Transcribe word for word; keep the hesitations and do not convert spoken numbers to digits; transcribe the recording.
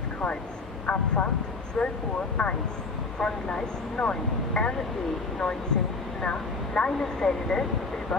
Kreuz. Abfahrt zwölf Uhr eins von Gleis neun R E neunzehn nach Leinefelde über.